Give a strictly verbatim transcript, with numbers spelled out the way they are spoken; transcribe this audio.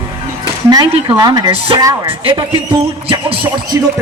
ninety kilometers per hour. এটা কিন্তু যেমন শর্ট ছিল।